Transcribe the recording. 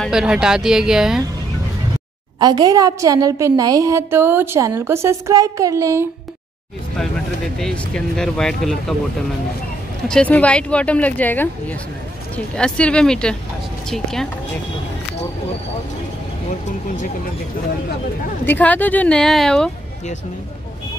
पर हटा दिया गया है। अगर आप चैनल पे नए हैं तो चैनल को सब्सक्राइब कर लें। 5 मीटर देते हैं, इसके अंदर वाइट कलर का बॉटम है। अच्छा, इसमें वाइट बॉटम लग जाएगा। Yes ma'am. ठीक है, 80 रुपये मीटर। ठीक है। देख लो। और कौन कौन से कलर दिखा दिखा दो जो नया है वो। Yes ma'am.